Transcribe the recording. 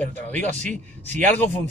Pero te lo digo así, si algo funciona.